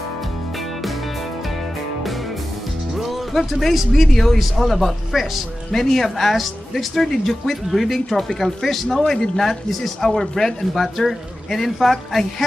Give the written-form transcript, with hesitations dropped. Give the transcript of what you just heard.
Well, today's video is all about fish. Many have asked, Dexter, did you quit breeding tropical fish? No, I did not. This is our bread and butter. And in fact, I